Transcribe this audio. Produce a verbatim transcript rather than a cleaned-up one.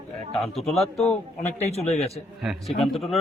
কান্তটোলার তো অনেকটাই চলে গেছে। হ্যাঁ। শ্রীকান্তটোলার।